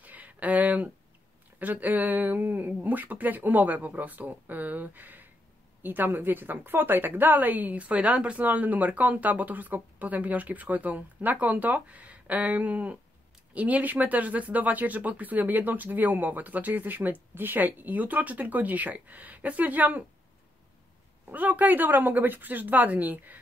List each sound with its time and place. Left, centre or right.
0.0 s a sound: right
1.6 s a woman's voice: right
21.3 s a woman's voice: right